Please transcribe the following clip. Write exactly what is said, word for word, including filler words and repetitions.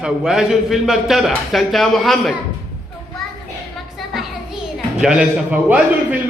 فواز في المكتبة. أحسنت يا محمد. فواز في المكتبة حزينة. جلس فواز في.